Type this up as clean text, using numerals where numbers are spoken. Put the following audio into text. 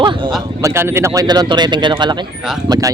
Magkano din nakuha yung dalawang toreteng ganun kalaki? Ha? Magkano?